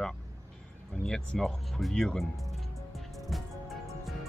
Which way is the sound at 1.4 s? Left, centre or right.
Centre.